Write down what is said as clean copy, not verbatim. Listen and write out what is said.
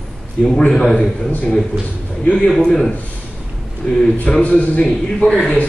연구를 해봐야 되겠다는 생각이 들었습니다. 여기에 보면은 최남선 선생이 일본에 대해서.